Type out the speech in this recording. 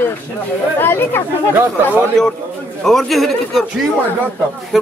Gata, ordi, ordi, ordi, hele kit. Či mai gata.